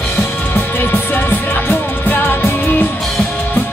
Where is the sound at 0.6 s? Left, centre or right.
Left.